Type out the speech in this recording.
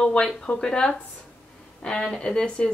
White polka dots, and this is